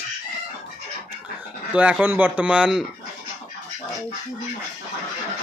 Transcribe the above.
তো এখন বর্তমান।